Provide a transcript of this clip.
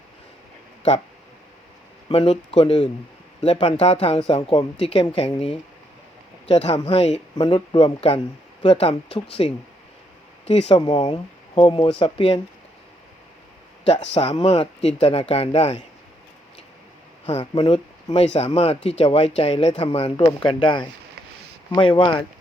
กับ มนุษย์คนอื่น และพันธะทางสังคมที่เข้มแข็งนี้ จะทำให้มนุษย์รวมกันเพื่อทำทุกสิ่ง ที่สมองโฮโมซาเปียน จะสามารถจินตนาการได้ หากมนุษย์ไม่สามารถที่จะไว้ใจและทำงานร่วมกันได้ ไม่ว่า